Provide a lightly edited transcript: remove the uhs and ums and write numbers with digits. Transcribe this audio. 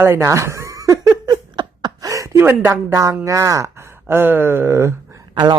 อะไรนะ ที่มันดังๆอ่ะ เออ อร่อย